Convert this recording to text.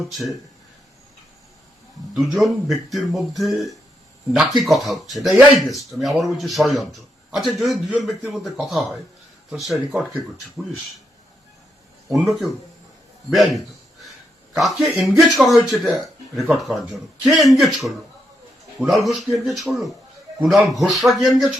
হচ্ছে দুজন ব্যক্তির মধ্যে নাকি কথা হচ্ছে, এটা এআই বেসড, আমি আবার বলছি ষড়যন্ত্র। আচ্ছা, যদি দুজন ব্যক্তির মধ্যে কথা হয় তাহলে সেটা রেকর্ড কে করছে? পুলিশ? অন্য কেউ? বেআইনি তো। কাকে এনগেজ করা হয়েছে এটা রেকর্ড করার জন্য? কে এনগেজ করলো? কুণাল ঘোষ কি এনগেজ করলো? কুণাল ঘোষরা কি এনগেজ?